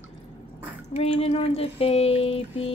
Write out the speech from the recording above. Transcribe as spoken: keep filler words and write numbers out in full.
Raining on the baby.